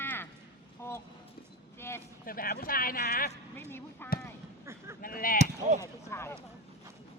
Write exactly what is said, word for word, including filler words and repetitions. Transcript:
หก เจ็ด เธอไปหาผู้ชายนะ ไม่มีผู้ชาย นั่นแหละ โอ้ผู้ชาย